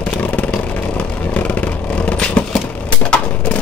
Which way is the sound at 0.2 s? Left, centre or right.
Left.